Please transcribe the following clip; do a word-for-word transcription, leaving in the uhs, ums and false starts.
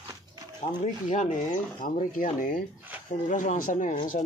Hamrik iha ne'e, hamrik iha ne'e, kuandu hanesan ne'e, hanesan.